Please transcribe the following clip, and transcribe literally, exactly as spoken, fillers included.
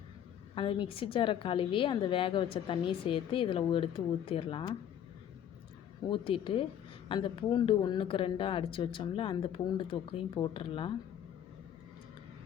அந்த மிக்சி ஜாரை கழுவி அந்த வேக வச்ச தண்ணியை சேர்த்து இதில் எடுத்து ஊற்றிடலாம். ஊற்றிட்டு அந்த பூண்டு ஒன்றுக்கு ரெண்டாக அடித்து வச்சோம்ல, அந்த பூண்டு தொக்கையும் போட்டுடலாம்.